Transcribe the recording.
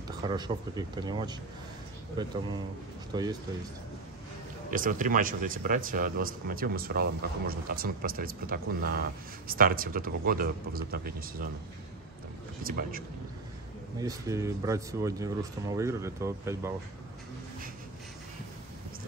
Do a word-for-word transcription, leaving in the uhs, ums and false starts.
Хорошо, в каких-то не очень. Поэтому что есть, то есть. Если вот три матча вот эти брать, два с Локомотивом и с Уралом, какую можно оценку поставить Спартаку на старте вот этого года по возобновлению сезона? Там, по пятибалльной шкале. Ну, если брать сегодня игру, что мы выиграли, то пять баллов.